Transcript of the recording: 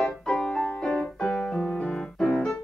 (no speech)